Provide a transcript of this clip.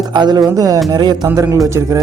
அதில் வந்து நிறைய தந்திரங்கள் வச்சிருக்கிறார்.